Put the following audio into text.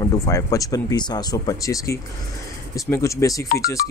25 55P725 की। इसमें कुछ बेसिक फीचर्स की।